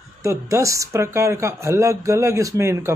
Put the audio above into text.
तो 10 प्रकार का अलग अलग इसमें इनकम।